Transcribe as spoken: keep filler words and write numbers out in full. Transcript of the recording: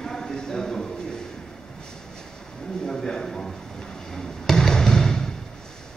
Have this elbow here. Then you have the other one.